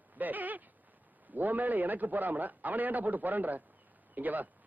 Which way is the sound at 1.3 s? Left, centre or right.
Right.